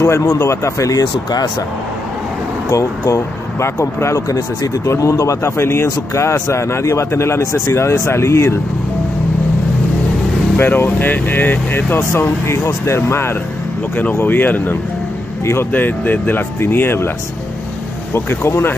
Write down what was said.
Todo el mundo va a estar feliz en su casa. Va a comprar lo que necesite y todo el mundo va a estar feliz en su casa. Nadie va a tener la necesidad de salir. Pero estos son hijos del mar, los que nos gobiernan. Hijos de las tinieblas. Porque como una